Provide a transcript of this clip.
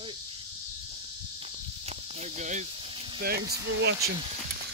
Hi guys, thanks for watching.